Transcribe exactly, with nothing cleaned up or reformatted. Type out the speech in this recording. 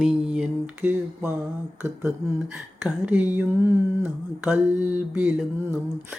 നീ എനിക്ക് വാക്ക് തന്ന് കരയുന്ന കൽബിലെന്നും.